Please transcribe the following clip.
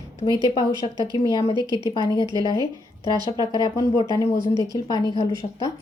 तुम्ही इथे पाहू शकता की मी यामध्ये किती पाणी घातलेलं आहे. तर अशा प्रकारे आपण बोटाने मोजून देखील पाणी घालू शकता.